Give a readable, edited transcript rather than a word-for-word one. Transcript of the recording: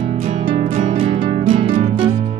(no speech)